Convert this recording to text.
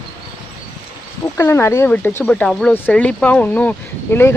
பூக்கள்லாம் நிறைய விட்டுச்சு. பட் அவ்வளோ செழிப்பாக ஒன்றும் இலைகள்.